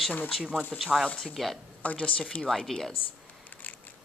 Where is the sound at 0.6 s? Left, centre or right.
Centre.